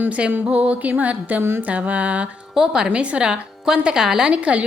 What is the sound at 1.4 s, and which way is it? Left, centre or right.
Music, right.